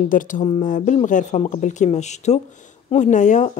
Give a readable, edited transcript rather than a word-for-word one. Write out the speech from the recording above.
درتهم بالمغرفه من قبل كيما شفتوا. وهنايا.